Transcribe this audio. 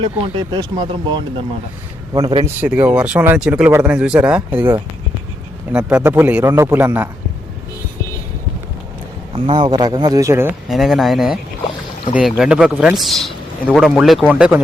ఎక్కువ ఉంటే టేస్ట్ మాత్రం బాగుంటుంది అనమాట. ఇదిగోండి ఫ్రెండ్స్, ఇదిగో వర్షంలోనే చినుకులు పడుతున్నాయి చూసారా. ఇదిగో ఈయన పెద్ద పులి, రెండో పులి అన్న. అన్న ఒక రకంగా చూశాడు, అయినా కానీ ఆయనే. ఇది గండిపక్క ఫ్రెండ్స్, ఇది కూడా ముళ్ళు ఎక్కువ ఉంటాయి కొంచెం.